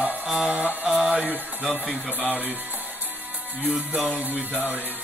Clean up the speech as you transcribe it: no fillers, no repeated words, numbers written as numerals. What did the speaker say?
You don't think about it. You don't without it.